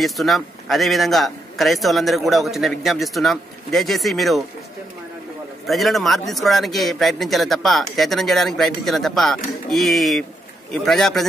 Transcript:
చేస్తున్నాం. అదేవిధంగా క్రైస్తవులందరూ కూడా ఒక చిన్న విజ్ఞప్తి చేస్తున్నాం. దయచేసి మీరు ప్రజలను మార్పు తీసుకోవడానికి ప్రయత్నించాలి తప్ప, చైతన్యం చేయడానికి ప్రయత్నించాలి తప్ప ఈ ప్రజా